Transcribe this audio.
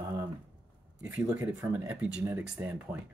If you look at it from an epigenetic standpoint,